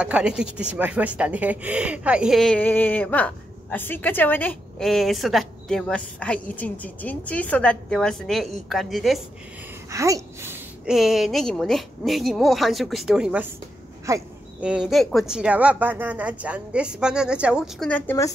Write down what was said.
枯れてきてしまいましたね。はい、まあ、スイカちゃんはね、育ってます。はい、一日一日育ってますね。いい感じです。はい、ネギも繁殖しております。はい。で、こちらはバナナちゃんです。バナナちゃん大きくなってます。